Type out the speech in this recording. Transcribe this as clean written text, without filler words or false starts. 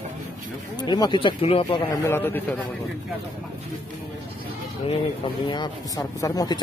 Ini mau dicek dulu apakah hamil atau tidak, teman-teman. Ini kambingnya besar-besar, mau dicek.